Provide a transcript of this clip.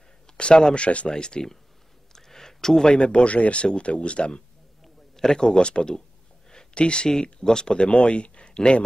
Psalam 16. Čuvaj me, Bože, jer se u te uzdam. Rekao Gospodu: Ti si, Gospode moj, nema.